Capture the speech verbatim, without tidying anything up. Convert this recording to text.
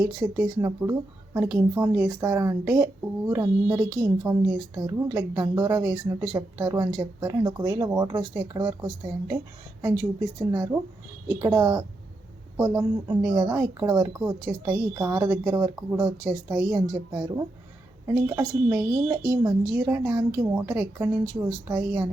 Gates ఎత్తేసినప్పుడు మనకి inform చేస్తారా అంటే ఊరందరికీ ఇన్ఫామ్ చేస్తారు, లైక్ దండోరా వేసినట్టు చెప్తారు అని చెప్పారు. అండ్ ఒకవేళ వాటర్ వస్తే ఎక్కడి వరకు వస్తాయంటే ఆయన చూపిస్తున్నారు, ఇక్కడ పొలం ఉంది కదా ఇక్కడ వరకు వచ్చేస్తాయి, ఈ కార్ దగ్గర వరకు కూడా వచ్చేస్తాయి అని చెప్పారు. అండ్ ఇంకా అసలు మెయిన్ ఈ మంజీరా డ్యామ్కి వాటర్ ఎక్కడి నుంచి వస్తాయి అని.